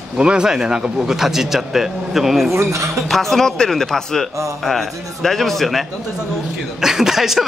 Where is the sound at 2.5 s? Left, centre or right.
Right.